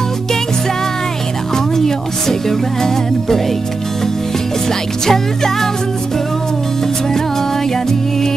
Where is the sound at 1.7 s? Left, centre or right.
Centre.